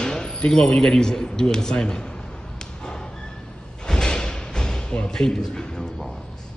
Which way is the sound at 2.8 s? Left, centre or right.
Centre.